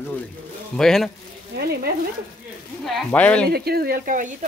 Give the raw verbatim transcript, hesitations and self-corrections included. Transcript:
Bueno. Evelyn, ¿ves? Vaya, Evelyn. Se quiere subir al caballito.